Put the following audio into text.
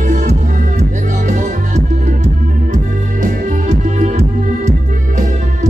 เดี๋ยวจองโต๊ะนะ